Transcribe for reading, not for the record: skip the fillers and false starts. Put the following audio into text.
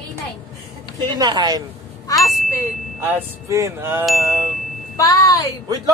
K9. K9. Aspin. Aspin. 5. Wait lang.